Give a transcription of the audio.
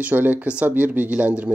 Şöyle kısa bir bilgilendirme.